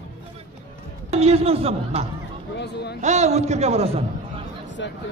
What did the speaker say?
100 ming so'm. Ha, o'tkirga borasan.